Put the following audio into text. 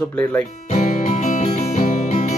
Play like.